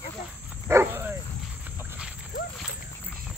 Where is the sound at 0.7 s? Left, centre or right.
Right.